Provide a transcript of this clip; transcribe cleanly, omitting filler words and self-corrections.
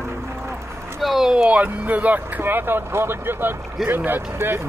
Oh, another cracker. Gotta get that, get that.